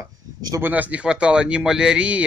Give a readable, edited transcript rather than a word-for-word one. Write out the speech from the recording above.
Чтобы нас не хватало ни малярия,